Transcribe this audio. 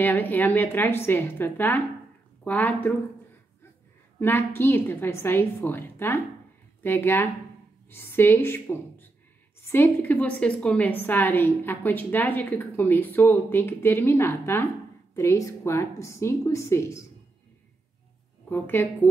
É a metragem certa, tá? 4. Na quinta vai sair fora, tá? Pegar 6 pontos. Sempre que vocês começarem, a quantidade que começou tem que terminar, tá? 3, 4, 5, 6. Qualquer cor.